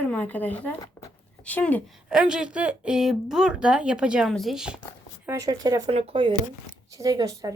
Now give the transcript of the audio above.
Arkadaşlar. Şimdi öncelikle burada yapacağımız iş, hemen şöyle telefonu koyuyorum. Size göstereyim.